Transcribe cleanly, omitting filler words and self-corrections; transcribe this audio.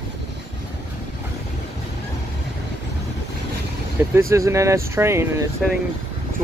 If this is an NS train and it's heading to